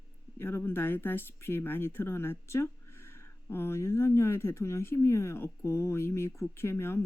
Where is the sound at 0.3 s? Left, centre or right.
Left.